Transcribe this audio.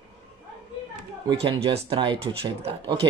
We can just try to check that. Okay.